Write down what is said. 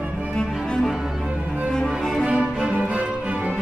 (no speech)